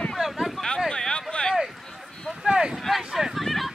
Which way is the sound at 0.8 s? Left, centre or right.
Centre.